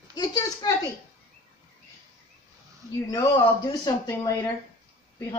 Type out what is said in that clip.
You too, Scrappy. You know I'll do something later.